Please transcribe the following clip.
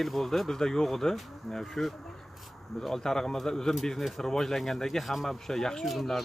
Yil bo'ldi, bizda yo'q edi. Shu biz Oltiarig'imizda uzum biznesi rivojlangandagi hamma o'sha yaxshi uzumlarni.